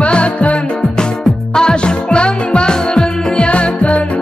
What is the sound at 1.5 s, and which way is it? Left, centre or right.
Music, left.